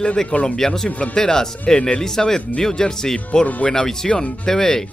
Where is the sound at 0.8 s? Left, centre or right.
Left.